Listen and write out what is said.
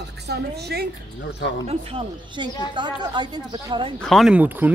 28 շենք, ընդհանուր շենքի տակը այ տենց վթարային։ Քանի մուտք ունի։